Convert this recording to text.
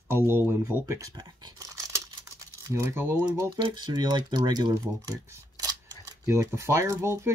Alolan Vulpix pack. You like Alolan Vulpix or do you like the regular Vulpix? Do you like the Fire Vulpix?